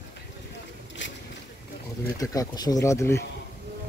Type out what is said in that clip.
Ovde vidite kako su odradili.